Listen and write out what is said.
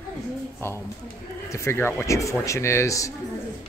To figure out what your fortune is.